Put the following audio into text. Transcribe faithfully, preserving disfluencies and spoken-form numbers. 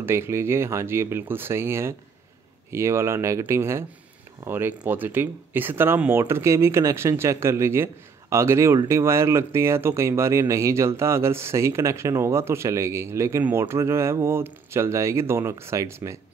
देख लीजिए, हाँ जी ये बिल्कुल सही है। ये वाला नेगेटिव है और एक पॉजिटिव। इसी तरह मोटर के भी कनेक्शन चेक कर लीजिए। अगर ये उल्टी वायर लगती है तो कई बार ये नहीं जलता, अगर सही कनेक्शन होगा तो चलेगी, लेकिन मोटर जो है वो चल जाएगी दोनों साइड्स में।